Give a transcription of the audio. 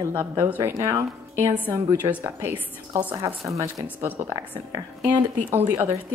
I love those right now. And some Boudreaux's butt paste. Also have some Munchkin disposable bags in there. And the only other thing